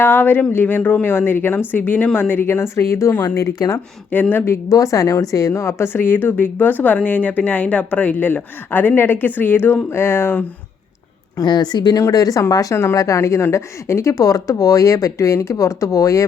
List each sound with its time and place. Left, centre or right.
0.0 s speech: left
3.3 s speech: left
4.1 s speech: left
4.4 s speech: left
5.8 s speech: left
9.9 s speech: left
11.9 s speech: left
13.4 s speech: left